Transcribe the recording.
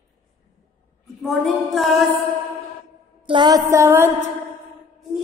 Good morning class, class 7th.